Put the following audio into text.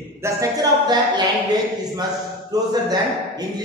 The structure of the language is much closer than English.